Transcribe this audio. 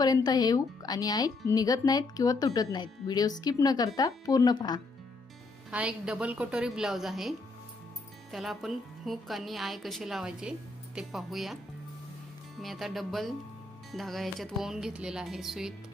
पर्यंत हे हुक आणि आय निघत नाहीत किंवा तुटत नाहीत. व्हिडिओ स्किप न करता पूर्ण पहा. हा एक डबल कटोरी ब्लाऊज आहे, त्याला आपण हुक आणि आय कसे लावायचे ते पाहूया. मी आता डबल धागा याच्यात वळून घेतलेला आहे सुईत.